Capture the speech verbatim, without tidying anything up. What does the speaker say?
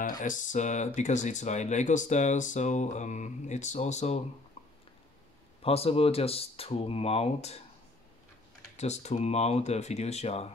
As uh, because it's like Lego style, so um, it's also possible just to mount, just to mount the Fiducia.